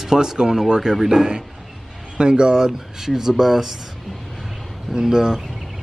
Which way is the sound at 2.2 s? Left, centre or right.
Right.